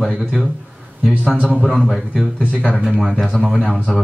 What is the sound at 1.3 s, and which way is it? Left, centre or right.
Speech, right.